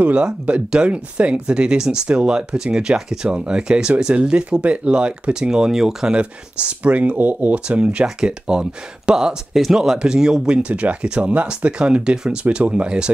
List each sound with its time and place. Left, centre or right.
0.0 s speech: right
6.1 s speech: right
7.6 s speech: right
10.6 s speech: right